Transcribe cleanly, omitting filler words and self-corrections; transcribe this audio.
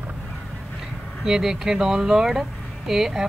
ये देखें download AF।